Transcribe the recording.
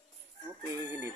Okay, dito.